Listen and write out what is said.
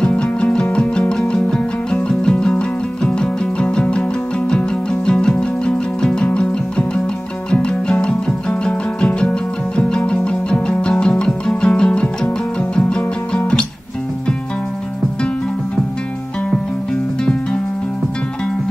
(no speech)